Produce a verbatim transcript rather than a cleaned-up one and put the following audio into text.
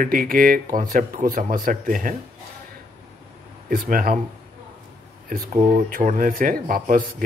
के कॉन्सेप्ट को समझ सकते हैं। इसमें हम इसको छोड़ने से वापस।